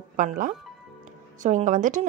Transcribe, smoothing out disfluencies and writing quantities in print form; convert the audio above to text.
பண்ணலாம். ஸோ இங்கே வந்துட்டு.